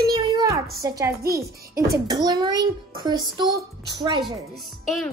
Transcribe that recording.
Ordinary rocks such as these into glimmering crystal treasures.